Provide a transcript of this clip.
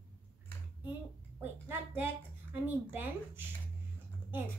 And wait, not deck, I mean bench. And